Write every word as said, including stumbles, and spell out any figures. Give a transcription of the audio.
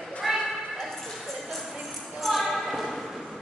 That's but it doesn't make it.